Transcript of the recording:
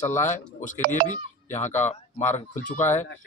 चल रहा है, उसके लिए भी यहाँ का मार्ग खुल चुका है।